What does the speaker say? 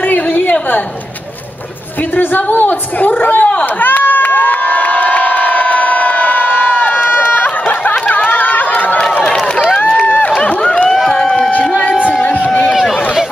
В небо! Петрозаводск, ура! Вот так начинается наш вечер.